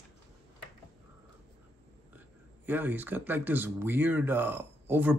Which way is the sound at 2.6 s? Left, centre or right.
Centre.